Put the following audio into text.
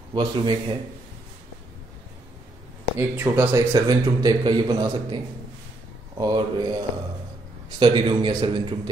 Washroom एक है, एक छोटा सा एक servant room type का ये बना सकते हैं और स्टडी रूम या सर्वेंट रूम।